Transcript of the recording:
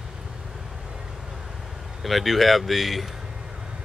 And I do have the